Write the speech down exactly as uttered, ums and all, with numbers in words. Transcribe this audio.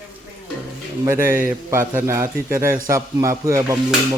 ไม่ได้ปรารถนาที่จะได้ทรัพย์มาเพื่อบำรุง